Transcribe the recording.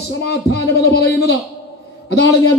സമാധാനം എന്ന് പറയുന്നത്. അതാണ് ഞാൻ.